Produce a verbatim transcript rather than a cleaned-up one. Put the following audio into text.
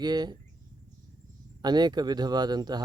ಅನೇಕ ವಿಧವಾದಂತಹ.